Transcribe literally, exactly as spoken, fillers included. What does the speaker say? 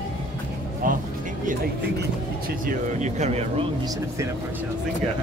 Oh, I think you, I think you, you choose your, your career wrong. You should have been a professional singer.